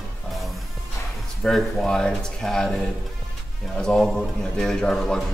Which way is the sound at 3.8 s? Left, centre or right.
Centre.